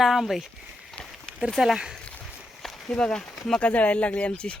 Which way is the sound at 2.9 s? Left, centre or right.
Centre.